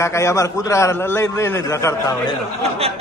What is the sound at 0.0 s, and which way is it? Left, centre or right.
A man's voice, centre.